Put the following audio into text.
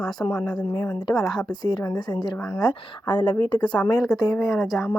மாதமானதுமே வந்துட்டு வளைகாப்பு சீர் வந்து செஞ்சுருவாங்க. அதில் வீட்டுக்கு சமையலுக்கு தேவையான ஜாமான்.